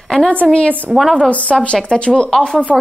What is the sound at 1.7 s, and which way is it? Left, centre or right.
Speech, centre.